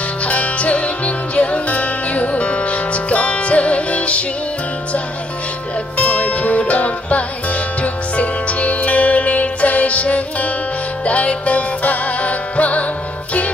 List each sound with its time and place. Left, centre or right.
0.2 s music: left
5.9 s music: left